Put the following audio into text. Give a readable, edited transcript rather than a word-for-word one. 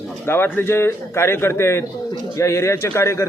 गावातले जे कार्यकर्ते आहेत, या एरियाचे कार्यकर्ते.